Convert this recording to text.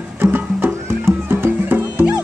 (no speech)